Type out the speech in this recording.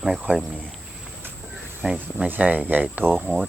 ไม่ค่อยมี ไม่ใช่ใหญ่โตโห